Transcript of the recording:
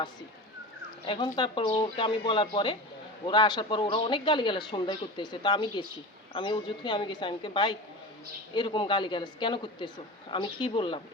আছি। এখন তারপর ওকে আমি বলার পরে ওরা আসার পর ওরা অনেক গালিগালাজ সন্ধ্যায় করতেছে। তো আমি গেছি, আমি উজুত হয়ে আমি গেছি, আমি ভাই এরকম গালিগালাজ কেন করতেছো, আমি কি বললাম?